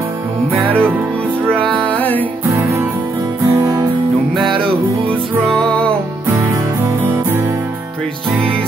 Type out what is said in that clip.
No matter who's right, no matter who's wrong, praise Jesus.